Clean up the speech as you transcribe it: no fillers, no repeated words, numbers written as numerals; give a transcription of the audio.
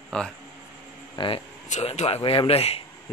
Rồi. Đấy, số điện thoại của em đây.